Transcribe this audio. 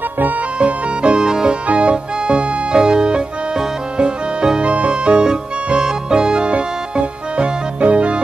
(no speech)